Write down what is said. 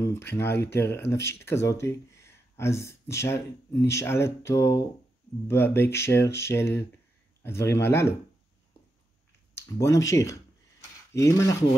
מבחינה יותר נפשית כזאת, אז נשאל אותו בהקשר של הדברים הללו. בואו נמשיך. אם אנחנו